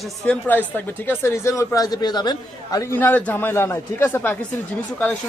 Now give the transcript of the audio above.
Same price থাকবে, ঠিক আছে? রিজনেবল প্রাইসে পেয়ে যাবেন। আর ইনারের ঝামেলা নাই, ঠিক আছে? Pakistani Jimmy Choo collection.